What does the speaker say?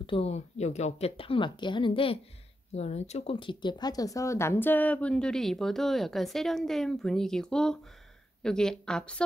보통 여기 어깨 딱 맞게 하는데 이거는 조금 깊게 파져서 남자분들이 입어도 약간 세련된 분위기고 여기 앞서.